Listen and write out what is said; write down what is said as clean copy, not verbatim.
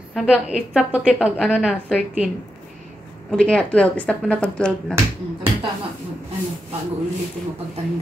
Hanggang stop mo te pag ano na, 13. O di kaya 12. Stop mo na pag 12 na. Tama-tama. Ano, bago ulitin mo pagtanggal.